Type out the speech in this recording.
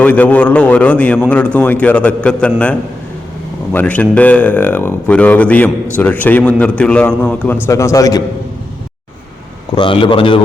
ഇതുപോലുള്ള ഓരോ നിയമങ്ങൾ എടുത്തു നോക്കിയാൽ അതൊക്കെ തന്നെ മനുഷ്യന്റെ പുരോഗതിയും സുരക്ഷയും മുൻനിർത്തിയുള്ളതാണെന്ന് നമുക്ക് മനസ്സിലാക്കാൻ സാധിക്കും. ഖുർആനിൽ പറഞ്ഞതുപോലെ.